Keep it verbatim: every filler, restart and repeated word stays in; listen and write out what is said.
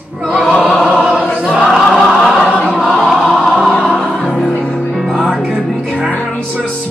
Back in Kansas.